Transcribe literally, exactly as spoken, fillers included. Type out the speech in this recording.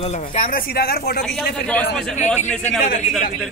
Camera सीधा कर, photo खींच ले फिर।